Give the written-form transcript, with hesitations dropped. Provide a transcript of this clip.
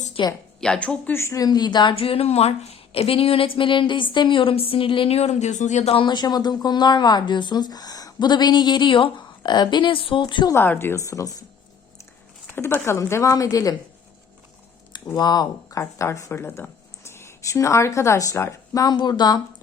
Ki ya çok güçlüyüm, liderci yönüm var. Beni yönetmelerini de istemiyorum, sinirleniyorum diyorsunuz ya da anlaşamadığım konular var diyorsunuz. Bu da beni geriyor. Beni soğutuyorlar diyorsunuz. Hadi bakalım devam edelim. Wow, kartlar fırladı. Şimdi arkadaşlar ben burada